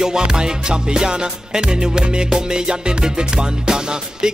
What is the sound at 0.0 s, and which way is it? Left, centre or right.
Music, right.